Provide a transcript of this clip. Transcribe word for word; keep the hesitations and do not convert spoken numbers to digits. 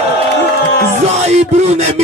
Zói Bruno.